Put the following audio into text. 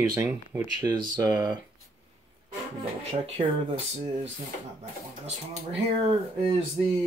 Using, which is, double check here, this is not that one, this one over here is the